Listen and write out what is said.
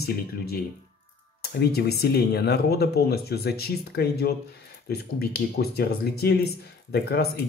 Выселить людей. Видите, выселение народа, полностью зачистка идет. То есть кубики и кости разлетелись. Так раз.